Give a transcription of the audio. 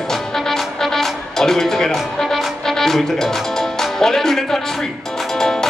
All they going together. They going together. All they doing it on three.